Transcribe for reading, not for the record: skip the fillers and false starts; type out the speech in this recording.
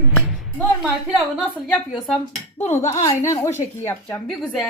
Normal pilavı nasıl yapıyorsam bunu da aynen o şekilde yapacağım. Bir güzel.